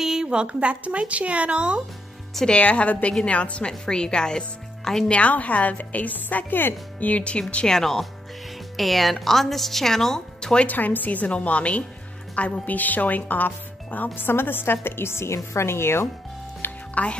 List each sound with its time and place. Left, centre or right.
0.0 s a woman's voice: centre; by 1.8 s right
2.4 s speech: left
3.8 s speech: left
5.1 s speech: left
7.1 s speech: left
7.6 s a woman's voice: centre
10.7 s speech: left
14.1 s a woman's voice: left
16.9 s speech: left